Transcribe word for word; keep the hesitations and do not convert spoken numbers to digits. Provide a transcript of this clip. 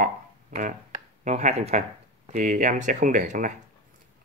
Đó, nó hai thành phần thì em sẽ không để trong này.